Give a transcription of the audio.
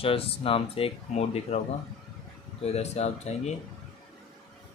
नाम से एक मोड दिख रहा होगा, तो इधर से आप जाएंगे।